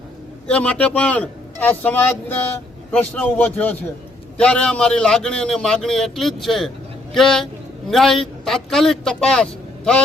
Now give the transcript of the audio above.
એ માટે પણ આ સમાજને પ્રશ્ન ઊભો થયો છે. ત્યારે અમારી લાગણી અને માગણી એટલી જ છે કે ન્યાય તાત્કાલિક તપાસ થાય.